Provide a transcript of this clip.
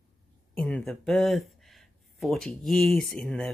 In the birth, 40 years in the